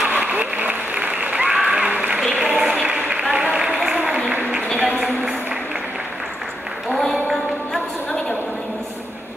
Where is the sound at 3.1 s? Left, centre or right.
Right.